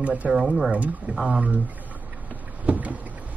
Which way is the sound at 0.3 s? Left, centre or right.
Centre.